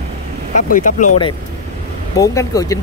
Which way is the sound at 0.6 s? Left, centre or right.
Left.